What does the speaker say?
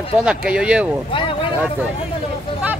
Personas que yo llevo. Espérate.